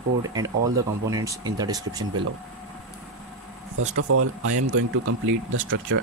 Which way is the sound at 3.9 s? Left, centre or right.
Right.